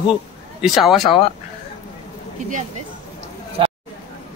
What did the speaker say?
हो, ही शावा शावा. किती आणलेस?